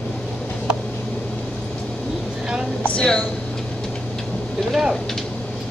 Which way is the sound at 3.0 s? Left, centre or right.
Centre.